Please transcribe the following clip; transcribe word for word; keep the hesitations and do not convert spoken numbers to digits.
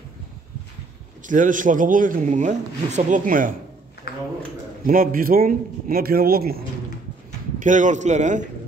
Ichlari shlakoblok ekan buning, ha? Gipsoblokmi ya? Buna beton, buna penoblokmi? Перегородка lar, ha?